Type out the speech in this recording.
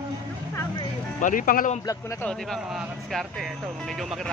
Bali, pangalawang vlog ko na to, di ba mga kadiskarte? Ito, medyo.